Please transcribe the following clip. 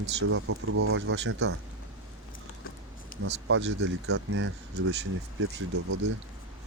Trzeba popróbować właśnie tak. Na spadzie delikatnie, żeby się nie wpieprzyć do wody.